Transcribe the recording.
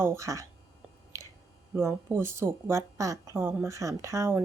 ค่ะ หลวงปู่สุขวัดปากคลองมะขามเท่า